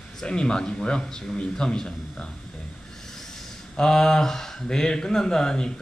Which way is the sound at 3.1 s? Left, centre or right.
Centre.